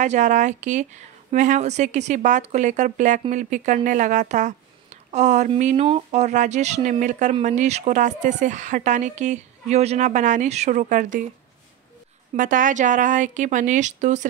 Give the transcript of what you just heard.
जा रहा है कि वह उसे किसी बात को लेकर ब्लैकमेल भी करने लगा था और मीनू और राजेश ने मिलकर मनीष को रास्ते से हटाने की योजना बनानी शुरू कर दी। बताया जा रहा है कि मनीष दूसरे।